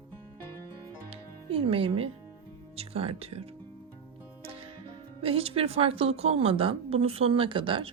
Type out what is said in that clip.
İlmeğimi çıkartıyorum. Ve hiçbir farklılık olmadan bunu sonuna kadar.